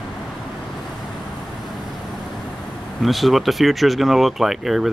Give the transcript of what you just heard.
And this is what the future is going to look like.